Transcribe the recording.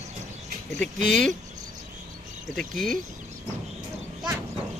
এটা কি? এটা কি?